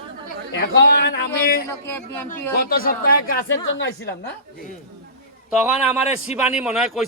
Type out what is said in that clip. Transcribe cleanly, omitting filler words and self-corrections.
এখন আমি গত সপ্তাহে গাছের জন্য আইছিলাম না, তখন আমার শিবানী মনে হয়।